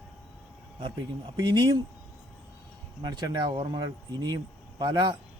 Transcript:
അർപ്പിക്കുന്നു. അപ്പോൾ ഇനിയും മനുഷ്യന്റെ ആ ഓർമ്മകൾ ഇനിയും പല